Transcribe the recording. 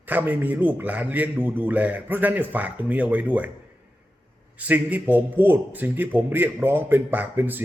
ถ้าไม่มีลูกหลานเลี้ยงดูดูแล เพราะฉะนั้นเนี่ยฝากตรงนี้เอาไว้ด้วย สิ่งที่ผมพูด สิ่งที่ผมเรียกร้องเป็นปากเป็นเสียง